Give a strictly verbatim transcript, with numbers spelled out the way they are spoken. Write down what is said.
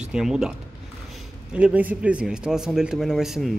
Tenha mudado. Ele é bem simplesinho, a instalação dele também não vai ser.